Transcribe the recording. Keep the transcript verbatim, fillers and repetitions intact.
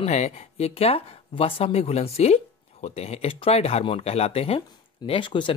है ये क्या वसा में घुलनशील होते हैं, स्टेरॉयड हार्मोन कहलाते हैं। Next question.